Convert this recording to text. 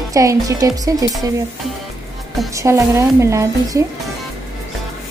चाहे इंची टेप से, जिससे भी आपको अच्छा लग रहा है मिला दीजिए।